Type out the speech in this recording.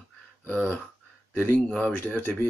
Der Linken habe ich der FDP.